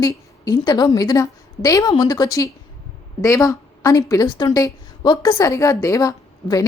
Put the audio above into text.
ఇంతలో మిథున దేవా ముందుకొచ్చి దేవా అని పిలుస్తుంటే ఒక్కసారిగా దేవా.